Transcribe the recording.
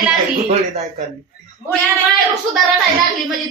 लागली. गोळी नाही खाल्ली. गोळी मायरू सुद्धा रडायला लागली म्हणजे.